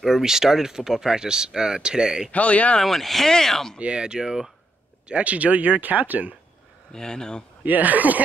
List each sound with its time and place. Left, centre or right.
0.2 s speech: centre
2.3 s speech: left
2.8 s speech: centre
3.7 s speech: right
5.0 s speech: right
6.9 s speech: centre
7.6 s speech: right